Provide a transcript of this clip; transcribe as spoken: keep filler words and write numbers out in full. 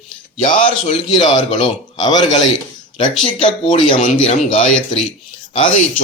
யார் சொல்கிறார்களோ அவர்களை ரட்சிக்கக்கூடிய மந்திரம் காயத்ரி. அதை.